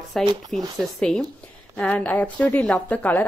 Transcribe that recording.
Side feels the same, and I absolutely love the color.